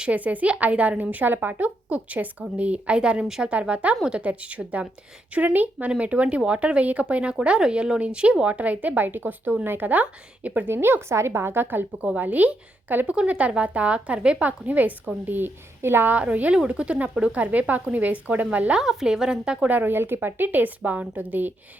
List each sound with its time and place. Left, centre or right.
0.1 s speech: right
1.1 s a woman's voice: right
10.7 s a woman's voice: right
12.0 s a woman's voice: right
16.1 s speech: right
18.8 s a woman's voice: centre
19.6 s a woman's voice: right